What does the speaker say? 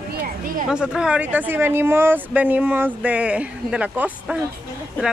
Nosotros ahorita sí venimos de la costa.